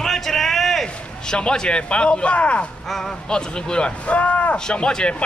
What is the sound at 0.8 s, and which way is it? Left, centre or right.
Speech, centre.